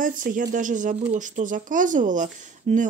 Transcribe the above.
Я даже забыла, что заказывала.